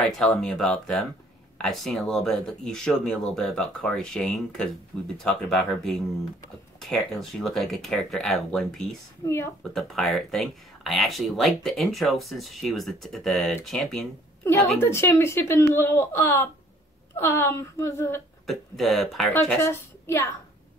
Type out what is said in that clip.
Telling me about them. I've seen a little bit. You showed me a little bit about Kairi Sane because we've been talking about her being a character. She looked like a character out of One Piece. Yep. With the pirate thing. I actually liked the intro since she was the champion. Yeah, with the championship and the little, what was it? The pirate chest. Yeah.